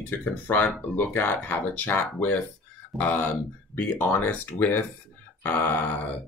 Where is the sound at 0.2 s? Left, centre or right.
Left.